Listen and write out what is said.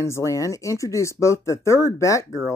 Land introduced both the third Batgirl